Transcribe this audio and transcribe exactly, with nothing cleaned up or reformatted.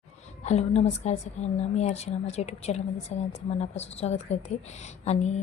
Hello, नमस्कार सगळ्यांना. मी अर्चना, माझ्या यूट्यूब चॅनलमध्ये सगळ्यांचं मनापासून स्वागत करते आणि.